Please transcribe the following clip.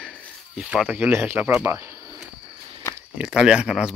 E falta aquele resto lá pra baixo. Ele tá ali arrancando as